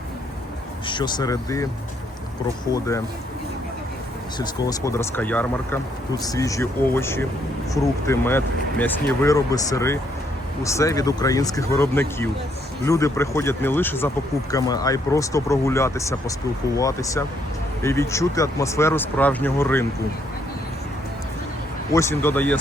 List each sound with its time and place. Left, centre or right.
0.9 s speech: centre
4.4 s speech: centre
21.9 s speech: centre